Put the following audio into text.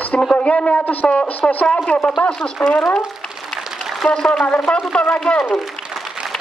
Στην οικογένεια του, στο Σάκη, ο μπαμπάς του Σπύρου, και στον αδερφό του τον Βαγγέλη.